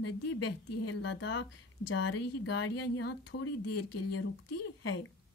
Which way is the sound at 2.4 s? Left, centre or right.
Left.